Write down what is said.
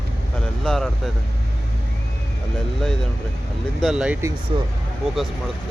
ಅಲ್ಲೆಲ್ಲ ಹಾರಾಡ್ತಾ ಇದೆ, ಅಲ್ಲೆಲ್ಲ ಇದೆ ನೋಡ್ರಿ. ಅಲ್ಲಿಂದ ಲೈಟಿಂಗ್ಸು ಫೋಕಸ್ ಮಾಡುತ್ತೆ.